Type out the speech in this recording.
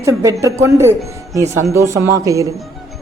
பெற்றுக்கொண்டு நீ சந்தோஷமாக இரு.